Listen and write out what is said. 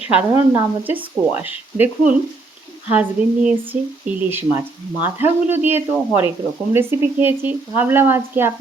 সাধারণ নাম হচ্ছে স্কোয়াশ। দেখুন, হাজবেন্ড নিয়ে এসেছে ইলিশ মাছ। মাথাগুলো দিয়ে তো হরেক রকম রেসিপি খেয়েছি, ভাবলাম আজকে।